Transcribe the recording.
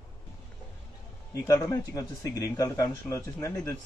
ఈ colour matching వచ్చేసి green colour combination లో వచ్చేసిందండి. ఇది.